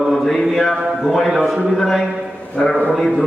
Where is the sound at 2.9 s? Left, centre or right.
Centre.